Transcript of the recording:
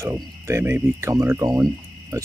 So they may be coming or going.